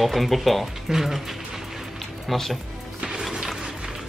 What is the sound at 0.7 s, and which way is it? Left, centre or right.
Music, centre.